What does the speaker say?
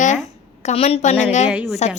Comment பண்ணுங்கள். ரெடியாகி ஊற்றி.